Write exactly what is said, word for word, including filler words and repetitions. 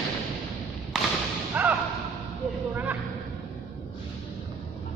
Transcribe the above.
Ah! Ito na nga.